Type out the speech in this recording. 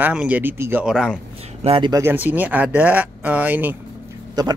Menjadi 3 orang. Nah, di bagian sini ada ini tempat.